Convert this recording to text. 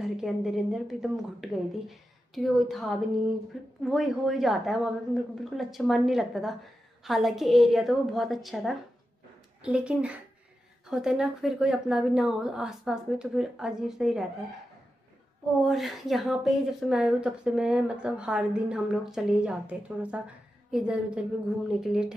घर के अंदर अंदर एकदम घुट गई थी, क्योंकि कोई था भी नहीं, फिर वही हो ही जाता है वहाँ पे, मेरे को बिल्कुल अच्छा मन नहीं लगता था। हालांकि एरिया तो वो बहुत अच्छा था, लेकिन होता है ना फिर कोई अपना भी ना हो आसपास में तो फिर अजीब सा ही रहता है। और यहाँ पे जब से मैं आई हूँ तब से मैं मतलब हर दिन हम लोग चले ही जाते हैं थोड़ा सा इधर उधर भी घूमने के लिए।